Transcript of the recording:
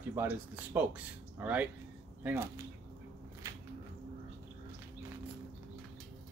To you about is the spokes, all right? Hang on.